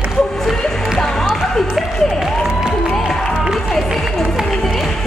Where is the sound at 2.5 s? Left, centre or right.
Centre.